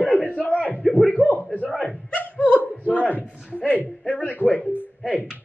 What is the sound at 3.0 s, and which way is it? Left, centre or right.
Speech, left.